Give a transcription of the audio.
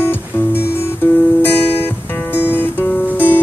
(no speech)